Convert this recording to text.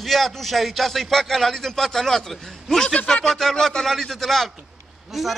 Fie aduși aici să-i facă analize în fața noastră. Nu știm că poate a luat analize de la altul.